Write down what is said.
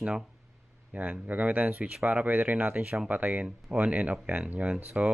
No? Yan, gagamit tayo ng switch para pwede rin natin siyang patayin. On and off yan. Yan. So,